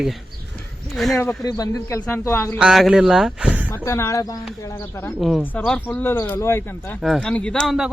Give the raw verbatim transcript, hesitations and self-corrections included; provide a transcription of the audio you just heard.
ಏನ್ ಹೇಳ್ಬೇಕ್ರಿ, ಬಂದಿದ್ ಕೆಲಸ ಅಂತೂ ಆಗ್ಲಿಲ್ಲ. ಆಗ್ಲಿಲ್ಲ. ಮತ್ತೆ ನಾಳೆ ಬಾ ಅಂತ ಹೇಳಕತ್ತಾರ. ಹ್ಮ್. Server full low ಐತಂತ. ನನ್ಗೆ ಇದ ಒಂದ.